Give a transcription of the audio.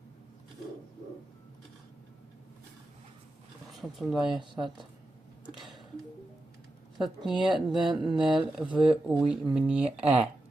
Co tu daje set? Set nie denerwuj mnie.